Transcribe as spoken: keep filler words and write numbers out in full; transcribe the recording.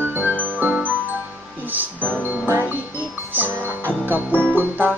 Isdang maliit, saan ka pupunta?